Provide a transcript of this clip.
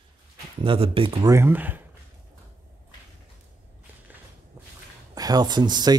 Another big room. Health and safety.